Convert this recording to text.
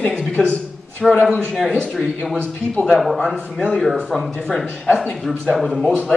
Things because throughout evolutionary history, it was people that were unfamiliar from different ethnic groups that were the most